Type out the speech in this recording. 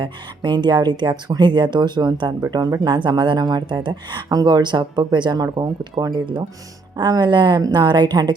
ಮೆಹಂದಿ ಯಾವ ರೀತಿ ಹಾಕ್ಸ್ಕೊಂಡಿದ್ಯಾ ತೋರಿಸು ಅಂತ ಅಂದ್ಬಿಟ್ಟು ನಾನು ಸಮಾಧಾನ ಮಾಡ್ತಾಯಿದ್ದೆ. ಹಂಗೂ ಅವಳು ಸಪ್ಪಗೆ ಬೇಜಾರು ಮಾಡ್ಕೊಂಡು ಕುತ್ಕೊಂಡಿದ್ಲು. ಆಮೇಲೆ ರೈಟ್ ಹ್ಯಾಂಡಿಗೆ.